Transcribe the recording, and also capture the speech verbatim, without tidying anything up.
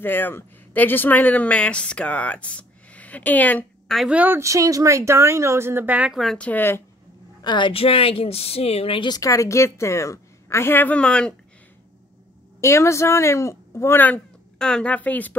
Them. They're just my little mascots. And I will change my dinos in the background to uh, dragons soon. I just gotta get them. I have them on Amazon and one on, um, not Facebook.